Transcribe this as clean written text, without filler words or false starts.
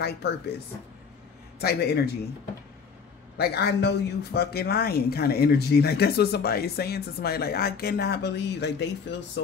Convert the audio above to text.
Life purpose type of energy. Like, I know you fucking lying kind of energy. Like, that's what somebody is saying to somebody. Like, I cannot believe, like, they feel so